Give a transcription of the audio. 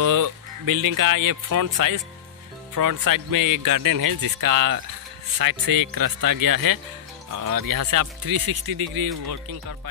तो बिल्डिंग का ये फ्रंट साइड में एक गार्डन है जिसका साइड से एक रास्ता गया है और यहाँ से आप 360 डिग्री वर्किंग कर पाए।